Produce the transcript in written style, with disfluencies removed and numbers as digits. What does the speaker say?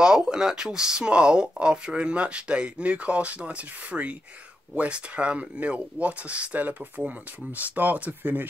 An actual smile after a match day. Newcastle United 3, West Ham 0. What a stellar performance from start to finish.